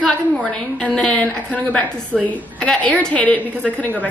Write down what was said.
O'clock in the morning, and then I couldn't go back to sleep. I got irritated because I couldn't go back.